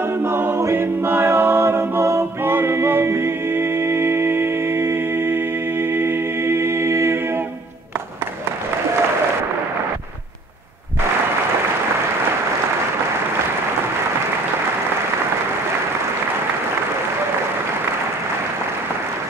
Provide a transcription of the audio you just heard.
In my automobile.